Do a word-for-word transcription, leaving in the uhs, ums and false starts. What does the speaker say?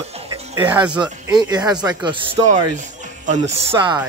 It has a, it has like a stars on the side.